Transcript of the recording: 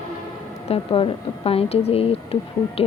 তারপর পানিটা যেই একটু ফুটে।